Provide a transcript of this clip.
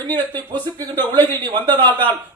பெண்ணினத்தை பொசுக்குகின்ற உலகில் நீ வந்ததால் தான்.